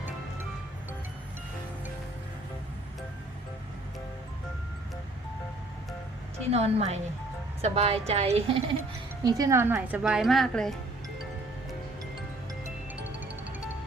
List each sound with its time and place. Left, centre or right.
6.5 s a woman's voice: right
9.2 s speech: centre